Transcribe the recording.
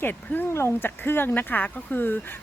กดเพิ่งลงจากเครื่องนะคะก็คือ